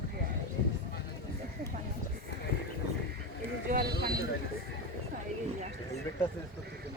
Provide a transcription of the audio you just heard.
দেখছো পানি আসতেছে, এই যে জোয়ারের পানি ঢুকতেছে, দেখছো? এই যে আসতেছে। হেলমেটটা চেঞ্জ করতেছে।